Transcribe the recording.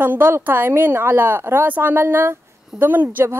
نضل قائمين على رأس عملنا ضمن الجبهة.